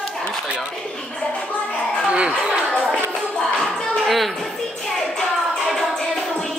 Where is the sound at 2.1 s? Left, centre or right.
Right.